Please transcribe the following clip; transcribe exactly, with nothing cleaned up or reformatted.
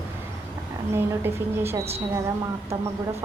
నేను టిఫిన్ చేసి వచ్చిన కదా, మా అత్తమ్మ కూడా.